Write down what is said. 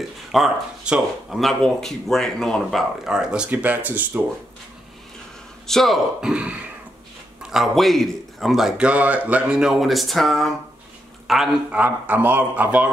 All right, so I'm not going to keep ranting on about it. All right, let's get back to the story. So I waited. I'm like, God, let me know when it's time. I've already